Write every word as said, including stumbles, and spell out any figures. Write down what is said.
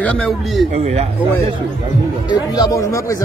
Jamais oublié. Oui, là, ouais. C'est sûr. Et puis là, bon, je me présente.